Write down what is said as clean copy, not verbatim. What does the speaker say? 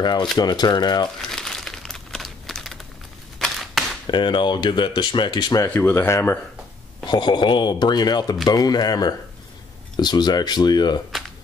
How it's going to turn out. And I'll give that the schmacky schmacky with a hammer. Ho ho ho, bringing out the bone hammer. This was actually a